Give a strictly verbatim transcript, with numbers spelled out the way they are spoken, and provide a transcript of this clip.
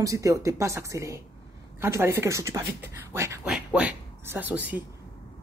Comme si tes, tes pas s'accélèrent. Quand tu vas aller faire quelque chose, tu pars vite. Ouais, ouais, ouais. Ça, c'est aussi.